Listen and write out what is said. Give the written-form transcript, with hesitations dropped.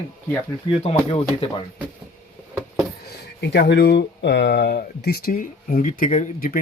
কি আপনার প্রিয়তমাকেও দিতে পারেন। এটা হলো দৃষ্টিভঙ্গির থেকে ডিপেন্ড।